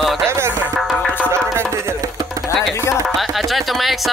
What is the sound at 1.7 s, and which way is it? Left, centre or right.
Music, right.